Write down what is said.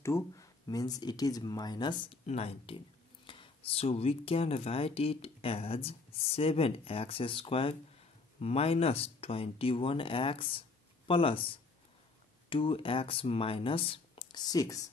2 means it is minus 19. So we can write it as 7x square minus 21x plus 2x minus 6.